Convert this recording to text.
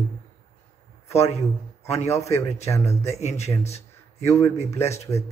For you, on your favorite channel, The Ancients, you will be blessed with.